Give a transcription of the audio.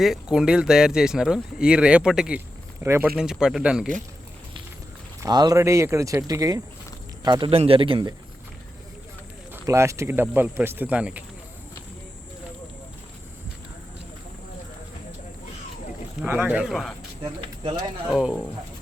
కుండీలు తయారు చేసినారు. ఈ రేపటి నుంచి పెట్టడానికి ఆల్రెడీ ఇక్కడ చెట్టుకి కట్టడం జరిగింది ప్లాస్టిక్ డబ్బాలు ప్రస్తుతానికి. ఓ.